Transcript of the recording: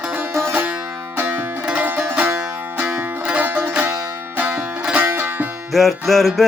Dertler.